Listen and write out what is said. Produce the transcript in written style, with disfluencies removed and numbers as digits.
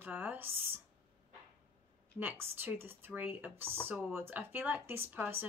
Reverse next to the Three of Swords. I feel like this person